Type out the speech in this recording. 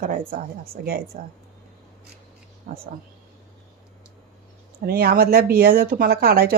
करायचं आहे, असं घ्यायचं आहे असं. आणि यामधल्या बिया जर तुम्हाला काढायच्या.